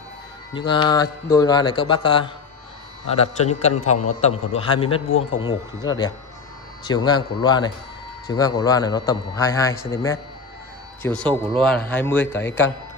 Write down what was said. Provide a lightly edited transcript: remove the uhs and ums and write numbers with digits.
Những đôi loa này các bác đặt cho những căn phòng nó tầm khoảng độ 20 m² phòng ngủ thì rất là đẹp. Chiều ngang của loa này, chiều ngang của loa này nó tầm khoảng 22 cm. Chiều sâu của loa là 20 cả cái căng.